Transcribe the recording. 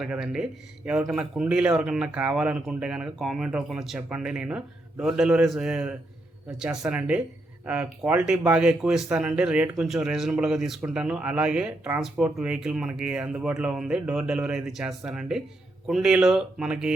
కదండి. ఎవరికన్నా కుండీలు ఎవరికన్నా కావాలనుకుంటే కనుక కామెంట్ రూపంలో చెప్పండి, నేను డోర్ డెలివరీ చేస్తానండి. క్వాలిటీ బాగా ఎక్కువ ఇస్తానండి, రేట్ కొంచెం రీజనబుల్గా తీసుకుంటాను. అలాగే ట్రాన్స్పోర్ట్ వెహికల్ మనకి అందుబాటులో ఉంది, డోర్ డెలివరీ అయితే చేస్తానండి. కుండీలు మనకి.